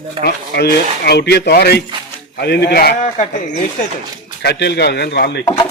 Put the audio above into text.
అది ఒకటి తోరై అది ఎందుకురా? కట్టే వేస్ట్ అవుతుంది. కట్టేలు కాదు కానీ రాళ్ళు.